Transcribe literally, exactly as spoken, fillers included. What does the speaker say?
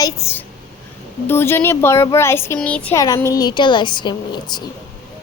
দুজনে বড় বড় আইসক্রিম নিয়েছি আর আমি little ice cream নিয়েছি।